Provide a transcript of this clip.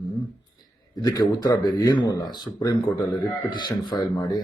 ಇದಕ್ಕೆ ಉತ್ತರ ಬೇರೆ ಏನೂ ಅಲ್ಲ, ಸುಪ್ರೀಂ ಕೋರ್ಟಲ್ಲಿ writ petition file ಮಾಡಿ.